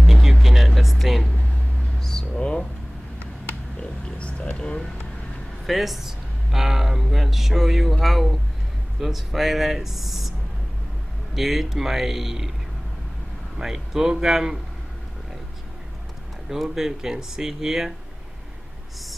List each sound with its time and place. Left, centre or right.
0.0 s music: centre
2.0 s a sound: centre
4.2 s speech: left
5.7 s speech: centre
11.3 s speech: centre
13.6 s speech: centre
16.4 s speech: centre